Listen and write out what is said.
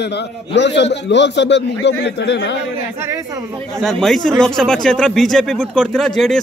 ಲೋಕಸಭೆ ಮುಗ್ದೋಗ್ಬಿಡಿ ತಡೆಯೋಣ. Sir, Mysuru Lok Sabha ಕ್ಷೇತ್ರ BJP ಬಿಟ್ಕೊಡ್ತೀರಾ, JDS?